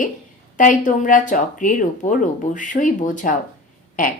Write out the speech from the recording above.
তাই তোমরা চক্রের উপর অবশ্যই বোঝাও।